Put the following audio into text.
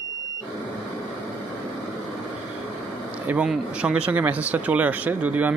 এবং সঙ্গে সঙ্গে মেসেজটা চলে আসছে। যদিও আমি